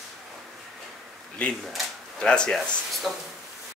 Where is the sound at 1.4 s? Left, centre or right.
Centre.